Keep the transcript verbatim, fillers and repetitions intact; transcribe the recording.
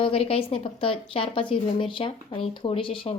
वगैरे काहीच नाही, फक्त चार पाच हिरव्या मिरच्या आणि थोडेसे शेंग.